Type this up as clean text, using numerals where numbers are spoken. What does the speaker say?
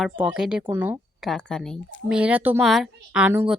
পকেটে কোনো টাকা নেই। মেয়েরা তোমার আনুগত্য।